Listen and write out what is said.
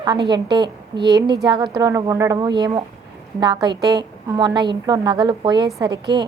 అని అంటే ఎన్ని జాగ్రత్తలో నువ్వు ఉండడము ఏమో. నాకైతే మొన్న ఇంట్లో నగలు పోయేసరికి.